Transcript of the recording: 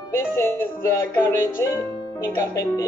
This is Gareji in Kakheti.